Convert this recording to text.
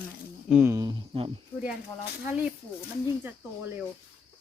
อืมครับ ทุเรียนของเราถ้ารีบปลูกมันยิ่งจะโตเร็ว